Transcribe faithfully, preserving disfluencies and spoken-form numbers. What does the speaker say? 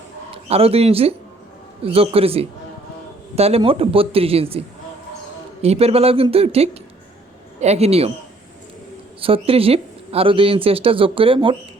আরও দুই ইঞ্চি যোগ করেছি, তাহলে মোট বত্রিশ ইঞ্চি। হিপের বেলাও কিন্তু ঠিক একই নিয়ম, ছত্রিশ হিপ আরও দুই ইঞ্চি এক্সট্রা যোগ করে মোট।